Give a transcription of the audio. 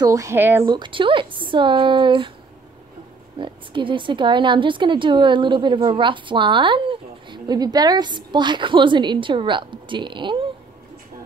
Hair look to it, so let's give this a go. Now I'm just going to do a little bit of a rough one. It would be better if Spike wasn't interrupting.